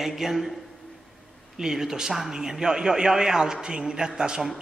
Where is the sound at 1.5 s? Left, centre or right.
Centre.